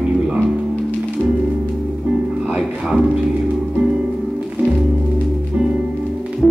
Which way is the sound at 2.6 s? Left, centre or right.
Centre.